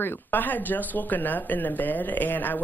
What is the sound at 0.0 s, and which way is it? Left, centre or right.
Speech, left.